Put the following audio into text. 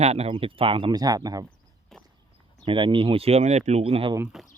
ชาตินะครับเห็ดฟางธรรมชาตินะครับ ไม่ได้มีหัวเชื้อไม่ได้ปลูกนะครับผม